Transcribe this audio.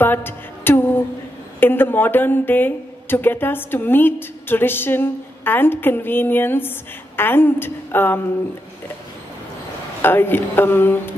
But to, in the modern day, to get us to meet tradition and convenience and